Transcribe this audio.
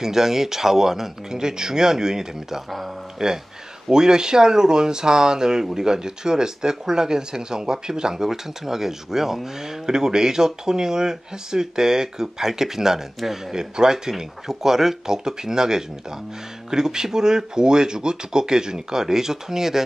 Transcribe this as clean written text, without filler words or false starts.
굉장히 좌우하는 굉장히 중요한 요인이 됩니다. 예. 오히려 히알루론산을 우리가 이제 투여를 했을 때 콜라겐 생성과 피부 장벽을 튼튼하게 해주고요. 그리고 레이저 토닝을 했을 때 그 밝게 빛나는 네네. 예, brightening 효과를 더욱더 빛나게 해줍니다. 그리고 피부를 보호해주고 두껍게 해주니까 레이저 토닝에 대한